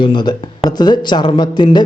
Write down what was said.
അടുത്തത് ചർമ്മത്തിന്റെ